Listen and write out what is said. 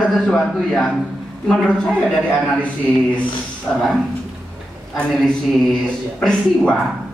Sesuatu yang menurut saya dari analisis peristiwa.